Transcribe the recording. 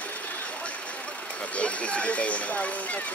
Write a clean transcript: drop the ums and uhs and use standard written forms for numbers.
Ha, böyle bize.